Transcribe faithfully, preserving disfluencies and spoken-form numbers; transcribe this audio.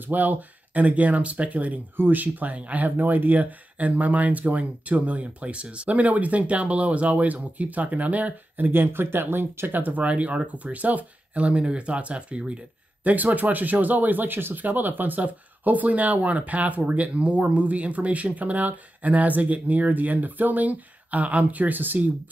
Well. And again, I'm speculating, who is she playing? I have no idea, and my mind's going to a million places. Let me know what you think down below, as always, and we'll keep talking down there. And again, click that link, check out the Variety article for yourself, and let me know your thoughts after you read it. Thanks so much for watching the show. As always, like, share, subscribe, all that fun stuff. Hopefully now we're on a path where we're getting more movie information coming out, and as they get near the end of filming, uh, I'm curious to see